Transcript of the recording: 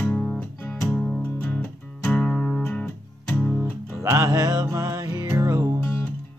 Well, I have my heroes.